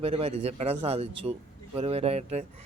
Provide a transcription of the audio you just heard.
പേര് പരിചയപ്പെടാൻ സാധിച്ചു. കുറേ പേരായിട്ട്.